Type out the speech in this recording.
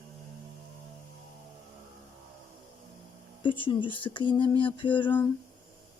Üçüncü sık iğnemi yapıyorum.